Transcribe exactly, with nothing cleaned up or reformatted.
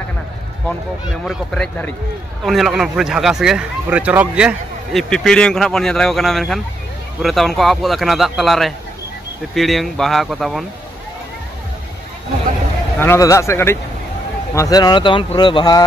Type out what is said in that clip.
कना फोन को मेमोरी को पेरेज धारी। ᱛᱟᱵᱚᱱ ᱧᱮᱞᱚᱜ ᱠᱟᱱᱟ ᱯᱩᱨᱟᱹ ᱡᱷᱟᱠᱟᱥ ᱜᱮ, ᱯᱩᱨᱟᱹ ᱪᱚᱨᱚᱠ ᱜᱮ। ᱮ ᱯᱤᱯᱤᱲᱤᱭᱟᱹᱝ ᱠᱚ ᱱᱟᱜ ᱵᱚᱱ ᱧᱮᱞ ᱫᱟᱲᱮᱭᱟᱠᱚ ᱠᱟᱱᱟ, ᱢᱮᱱᱠᱷᱟᱱ ᱯᱩᱨᱟᱹ ᱛᱟᱵᱚᱱ ᱠᱚ ᱟᱵ ᱜᱚᱫ ᱟᱠᱟᱱᱟ ᱫᱟᱜ ᱛᱟᱞᱟᱨᱮ ᱯᱤᱯᱤᱲᱤᱭᱟᱹᱝ ᱵᱟᱦᱟ ᱠᱚ ᱛᱟᱵᱚᱱ। ᱟᱨ ᱱᱚᱣᱟ ᱫᱚ ᱫᱟᱜ ᱥᱮᱫ ᱠᱟᱹᱴᱤᱡ ᱢᱟᱥᱮ ᱱᱚᱰᱮ ᱛᱟᱵᱚᱱ ᱯᱩᱨᱟᱹ ᱵᱟᱦᱟ।